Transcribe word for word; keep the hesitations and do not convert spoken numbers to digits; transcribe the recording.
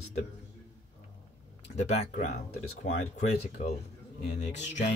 The, the background that is quite critical in exchange.